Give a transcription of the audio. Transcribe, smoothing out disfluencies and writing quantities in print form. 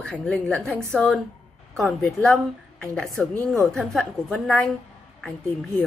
Khánh Linh lẫn Thanh Sơn. Còn Việt Lâm, anh đã sớm nghi ngờ thân phận của Vân Anh. Anh tìm hiểu.